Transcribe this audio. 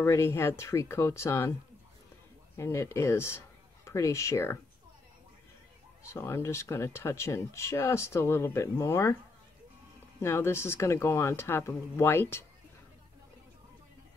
Already had 3 coats on, and it is pretty sheer. So I'm just going to touch in just a little bit more. Now this is going to go on top of white.